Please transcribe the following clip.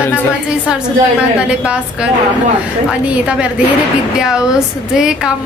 चाहिँ सरस्वती माताले बास गरून् अनि तपाईँहरू धेरै विद्या होस्, जे काम।